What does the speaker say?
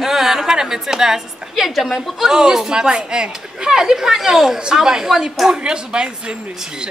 No kwa de mete da, sister. Yɛ dwaman bo onni suban. Hɛ, nipa nyɛ o. Aboa nipa. Wohwɛ suban sɛ mmiri.